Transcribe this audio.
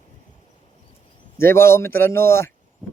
जय बाळा मित्रांनो.